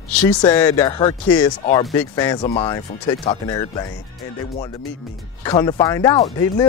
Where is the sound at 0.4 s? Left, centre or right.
Centre.